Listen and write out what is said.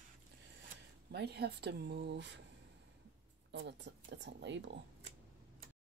Might have to move. Oh, that's a label.